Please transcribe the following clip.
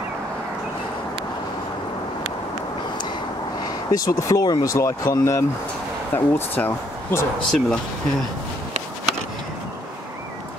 This is what the flooring was like on that water tower. Was it? Similar, yeah.